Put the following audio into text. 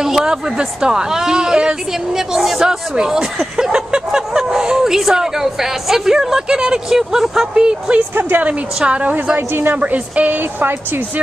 In love with this dog. Oh, he is nibble, nibble, so sweet. Oh, he's gonna go fast. If you're looking at a cute little puppy, please come down and meet Chado. His ID number is A520.